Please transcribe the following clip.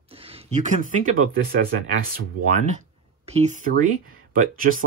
You can think about this as an S1 P3, but just